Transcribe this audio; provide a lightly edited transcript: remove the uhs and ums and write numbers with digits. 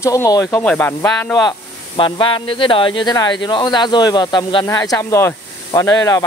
Chỗ ngồi, không phải bản van đâu ạ. Bản van những cái đời như thế này thì nó cũng đã rơi vào tầm gần 200 rồi. Còn đây là.